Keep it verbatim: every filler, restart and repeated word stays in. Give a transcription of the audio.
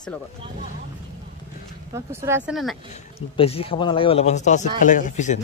লগত। তোমাৰ খুচুৰা আছে নে নাই? বেছি খাব নালাগে বোলে, পঞ্চাছ টকা চিপ খালে চাফিচিয়েণ্ট।